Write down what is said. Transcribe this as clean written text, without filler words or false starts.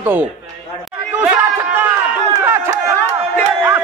तो दूसरा छक्का, दूसरा छक्का।